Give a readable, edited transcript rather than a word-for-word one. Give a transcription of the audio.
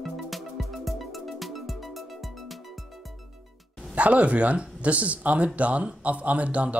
Hello everyone, this is Ahmed Don of ahmeddon.